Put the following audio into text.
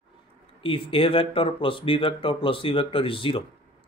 If a vector plus b vector plus c vector is 0.